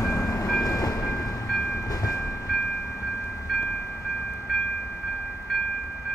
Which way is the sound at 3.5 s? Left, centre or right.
Centre.